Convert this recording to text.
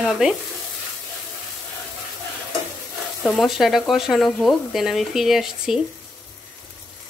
হবে। তো মশলাটা কষানো হোক, দেন আমি ফিরে আসছি।